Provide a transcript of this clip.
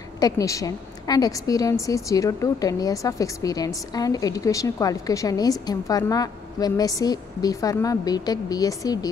Technician, and experience is 0 to 10 years of experience, and education qualification is M Pharma, MSc, B Pharma, BTech, BSc, D.